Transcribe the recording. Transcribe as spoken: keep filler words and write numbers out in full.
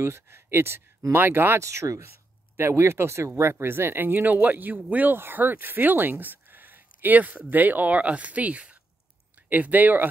It's my God's truth that we're supposed to represent. And you know what? You will hurt feelings if they are a thief. If they are a